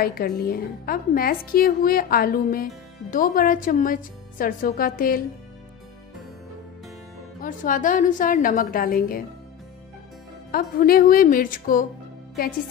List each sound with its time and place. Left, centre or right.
0.0 s a woman's voice: left
7.4 s a woman's voice: left
10.5 s a woman's voice: left